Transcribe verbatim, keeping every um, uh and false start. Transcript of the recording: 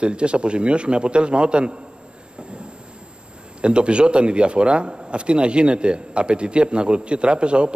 Τελικές αποζημιώσεις, με αποτέλεσμα όταν εντοπιζόταν η διαφορά, αυτή να γίνεται απαιτητή από την Αγροτική Τράπεζα.